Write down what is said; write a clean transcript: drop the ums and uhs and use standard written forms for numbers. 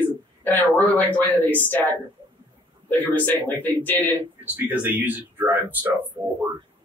And I really like the way that they staggered them. Like you were saying, like they didn't. It's because they use it to drive stuff forward.